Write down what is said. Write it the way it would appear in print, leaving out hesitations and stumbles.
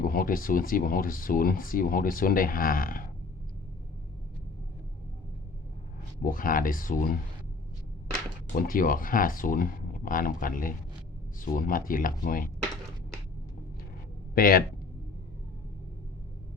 บวก6ได้0 4บวก6ได้0 4บวก6ได้0ได้5บวก5ได้0ผลที่ออก50มานำกันเลย0มาที่หลักหน่วย8